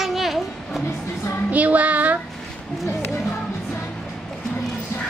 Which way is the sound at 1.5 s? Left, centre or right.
Right.